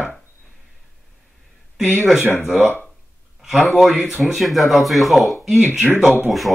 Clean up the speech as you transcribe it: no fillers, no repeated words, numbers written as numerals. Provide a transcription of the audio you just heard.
第一个选择，韩国瑜从现在到最后一直都不说。